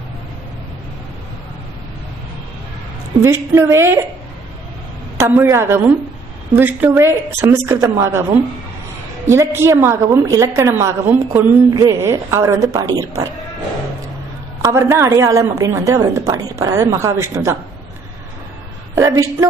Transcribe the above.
விஷ்ணுவே தமிழாகவும் விஷ்ணுவே சமஸ்கிருதமாகவும் இலக்கியமாகவும் இலக்கணமாகவும் கொண்டு அவர் வந்து பாடியிருப்பார். அவர் தான் அடையாளம் அப்படின்னு வந்து அவர் வந்து பாடியிருப்பார். அதாவது மகாவிஷ்ணு தான். அதாவது விஷ்ணு.